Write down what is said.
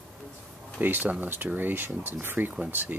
Based on those durations and frequencies.